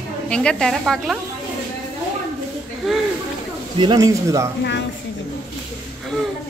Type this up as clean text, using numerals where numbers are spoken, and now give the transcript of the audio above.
எங்க தர பார்க்கலாம். இதெல்லாம் நீங்கள் செஞ்சதா? நாங்கள் செஞ்சது.